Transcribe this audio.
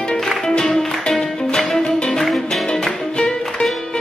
(no speech)